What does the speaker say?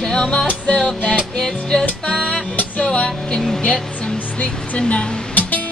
Tell myself that it's just fine, so I can get some sleep tonight.